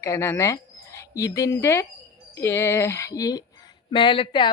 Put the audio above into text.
ഇതിന്റെ ഈ മേലത്തെ.